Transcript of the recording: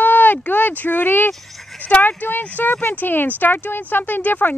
Good, good, Trudy. Start doing serpentine. Start doing something different.